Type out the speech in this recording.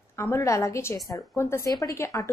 అమలుడు అలాగే చేశాడు. కొంతసేపటికి అటు.